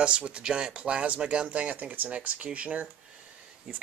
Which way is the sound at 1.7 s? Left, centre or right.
Right.